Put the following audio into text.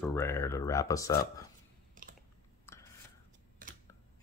Rare to wrap us up.